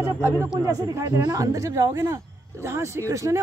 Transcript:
जब अभी तो कुंज ऐसे दिखाई दे रहा है ना, अंदर जब जाओगे ना तो जहाँ श्री कृष्ण ने।